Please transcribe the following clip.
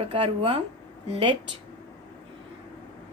प्रकार हुआ लेट।